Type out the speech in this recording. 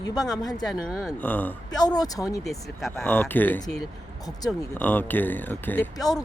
유방암 환자는 뼈로 전이 됐을까봐 그게 제일 걱정이거든요. 오케이. 근데 뼈로.